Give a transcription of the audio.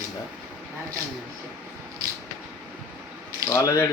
వాళ్ళదే.